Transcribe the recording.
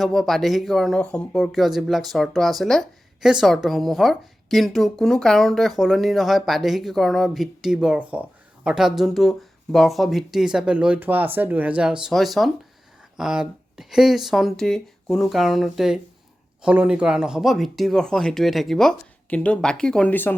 হ'ব প্ৰাদেশিকীকৰণৰ সম্পৰ্কীয় যিবিলাক চৰ্ত আছিলে, সেই চৰ্তসমূহৰ। কিন্তু কোনো কাৰণতে সলনি নহয় প্ৰাদেশিকীকৰণৰ ভিত্তি বৰ্ষ, অৰ্থাৎ যোনটো বৰ্ষ ভিত্তি হিচাপে লৈ থোৱা আছে 2006 চন, সেই চনটি কোনো কাৰণতে সলনি কৰা নহ'ব। ভিত্তিবৰ্ষ সেইটোৱে থাকিব, কিন্তু বাকী কণ্ডিশ্যন।